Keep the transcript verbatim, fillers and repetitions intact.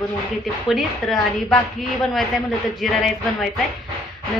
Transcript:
बनवून घेते पनीर. तर आणि बाकी बनवायचं आहे म्हणलं तर जिरा राईस बनवायचा आहे.